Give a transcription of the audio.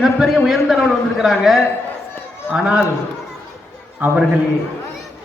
மிகப்பெரிய உயர்ந்த அளவில் வந்திருக்கிறாங்க. ஆனால் அவர்கள்